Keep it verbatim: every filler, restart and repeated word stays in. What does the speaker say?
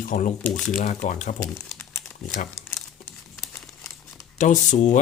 ของหลวงปู่ศิลาก่อนครับผม นี่ครับ เจ้าสัว